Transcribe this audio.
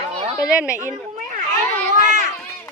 ไปเล่นไหมอิน ไม่หายหนูอ่ะ